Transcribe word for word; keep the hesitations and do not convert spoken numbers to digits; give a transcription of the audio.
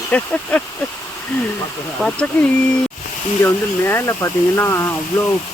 பச்சைக்கிளி. இங்கே வந்து மேலே பார்த்தீங்கன்னா அவ்வளோ.